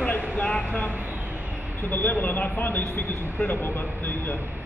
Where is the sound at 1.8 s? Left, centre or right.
Left.